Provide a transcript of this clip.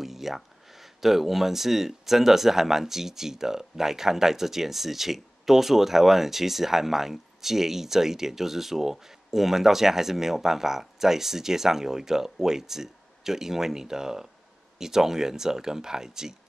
一样。对，我们是真的是还蛮积极的来看待这件事情。多数的台湾人其实还蛮介意这一点，就是说我们到现在还是没有办法在世界上有一个位置，就因为你的一中原则跟排挤。